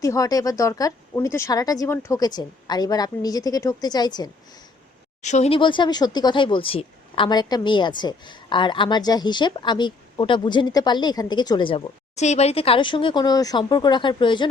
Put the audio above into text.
হওয়াটা এবার দরকার। উনি তো সারাটা জীবন ঠকেছেন, আর এবার আপনি নিজে থেকে ঠকতে চাইছেন। সোহিনী বলছে, আমি সত্যি কথাই বলছি, আমার একটা মেয়ে আছে, আর আমার যা হিসেব আমি ওটা বুঝে নিতে পারলে এখান থেকে চলে যাব। এই বাড়িতে কারোর সঙ্গে কোনো সম্পর্ক রাখার প্রয়োজন।